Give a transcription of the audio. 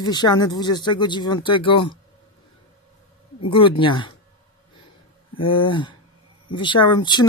Wysiany 29 grudnia. Wysiałem 3